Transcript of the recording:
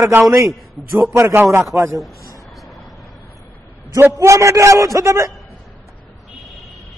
ગાંવ નહીં, જોપર ગાંવ રાખવા જવું. જોપવા માટે આવો છો તમે?